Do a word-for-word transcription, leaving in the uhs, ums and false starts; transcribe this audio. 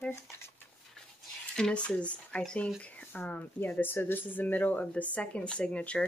There. And this is, I think, um, yeah, this, so this is the middle of the second signature.